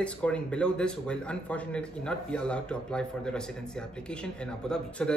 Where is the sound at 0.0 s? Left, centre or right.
Centre.